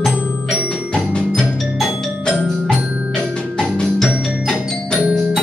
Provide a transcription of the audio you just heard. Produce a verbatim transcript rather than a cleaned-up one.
(no speech)